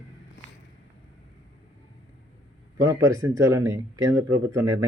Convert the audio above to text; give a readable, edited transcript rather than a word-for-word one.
పునఃపరిశీలించాలని కేంద్ర ప్రభుత్వం నిర్ణయించింది.